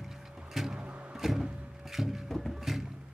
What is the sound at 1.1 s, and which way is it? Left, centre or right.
Music, centre.